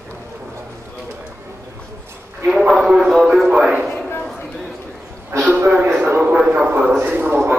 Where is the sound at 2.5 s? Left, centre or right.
Centre.